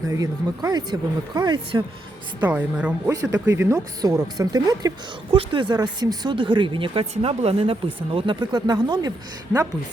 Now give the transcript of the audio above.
Він вмикається, вимикається з таймером. Ось отакий вінок 40 см, коштує зараз 700 гривень. Яка ціна була, не написана. От, наприклад, на гномів написано.